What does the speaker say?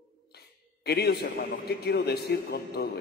Queridos hermanos, ¿qué quiero decir con todo